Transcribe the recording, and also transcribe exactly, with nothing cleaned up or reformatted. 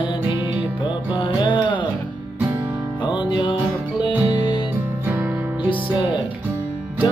Any papaya on your plate? You said.